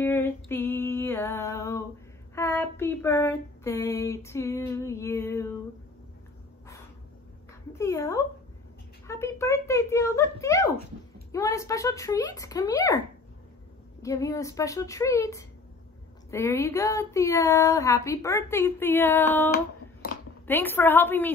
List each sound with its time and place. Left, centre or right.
0.0 s music: centre
2.3 s female singing: centre
7.7 s a sound: centre
11.3 s speech: centre
14.0 s speech: centre
20.0 s a sound: left
20.4 s speech: centre